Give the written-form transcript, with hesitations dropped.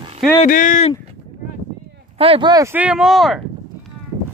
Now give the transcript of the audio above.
See you, dude. Hey, bro, see you more.